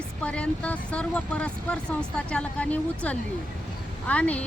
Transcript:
पर्यंत सर्व परस्पर संस्था चालकांनी उचलली आणि.